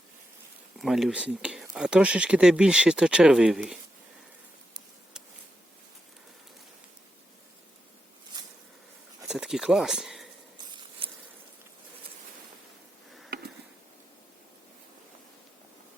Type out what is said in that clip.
Малюсенький. А трошечки де більший, то червивий. А це такі класні.